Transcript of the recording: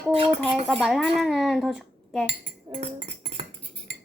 다혜가 말하면은 더 줄게. 응.